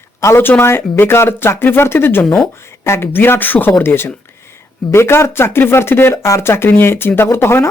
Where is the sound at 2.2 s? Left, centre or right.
Centre.